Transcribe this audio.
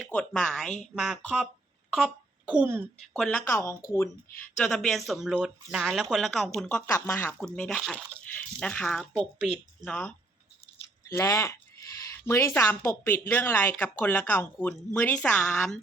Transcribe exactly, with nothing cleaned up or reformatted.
กฎหมายมาครอบครอบคลุมคนรักเก่าของคุณจดทะเบียนสมรสนะแล้วคนรักเก่าของคุณก็กลับมาหาคุณไม่ได้ นะคะ ปกปิดเนาะ และ มือที่สามปกปิดเรื่องอะไรกับคนรักเก่าของคุณ มือที่สาม